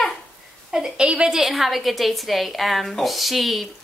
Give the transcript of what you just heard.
Ava didn't have a good day today. She